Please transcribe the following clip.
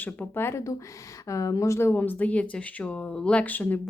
Попереду. Можливо, вам здається, що легше не